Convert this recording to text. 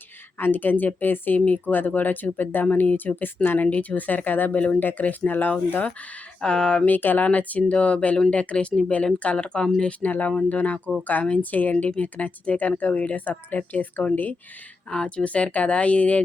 అందుకని చెప్పేసి మీకు అది కూడా చూపిద్దామని చూపిస్తున్నానండి. చూసారు కదా బెలూన్ డెకరేషన్ ఎలా ఉందో. మీకు ఎలా నచ్చిందో balloon decoration, balloon colour combination ఎలా ఉందో నాకు కామెంట్ చేయండి. మీకు నచ్చితే కనుక వీడియో సబ్స్క్రైబ్ చేసుకోండి. చూసారు కదా, ఇదే.